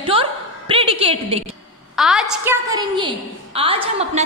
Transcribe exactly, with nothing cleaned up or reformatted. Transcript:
और प्रेडिकेट देखे। आज क्या करेंगे? आज हम अपना